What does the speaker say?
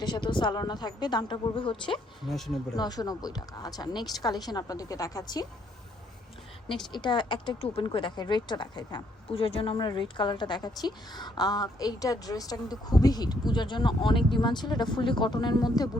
এটার সাথেও সালোয়ার থাকবে। দামটা পড়বে হচ্ছে 990 টাকা। 990 টাকা। আচ্ছা, নেক্সট কালেকশন আপনাদেরকে দেখাচ্ছি। নেক্সট এটা একটা একটু ওপেন করে দেখাই, রেডটা দেখাই। হ্যাঁ, পূজার জন্য আমরা রেড কালারটা দেখাচ্ছি। এইটা ড্রেসটা কিন্তু খুবই হিট, পূজার জন্য অনেক ডিমান্ড ছিল। এটা ফুললি কটনের মধ্যে।